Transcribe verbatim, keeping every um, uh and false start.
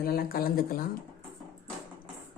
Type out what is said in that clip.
நல்லா கலந்துக்கலாம்.